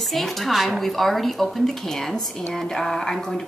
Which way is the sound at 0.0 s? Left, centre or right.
Centre.